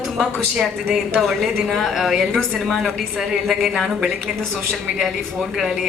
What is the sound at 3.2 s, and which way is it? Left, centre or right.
Speech, centre.